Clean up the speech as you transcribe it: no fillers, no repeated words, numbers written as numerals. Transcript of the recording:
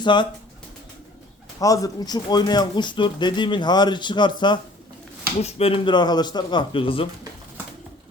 Saat hazır uçup oynayan kuştur. Dediğimin harici çıkarsa kuş benimdir arkadaşlar. Kalk bir kızım.